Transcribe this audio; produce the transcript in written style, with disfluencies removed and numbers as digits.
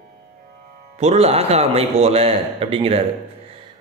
பொருள் ஆகாமை போல அப்படிங்கிறாரு.